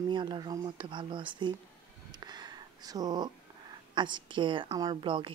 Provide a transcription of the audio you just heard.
আমি আল্লাহর রহমতে ভালো আছি। সো আজকে আমার ব্লগ।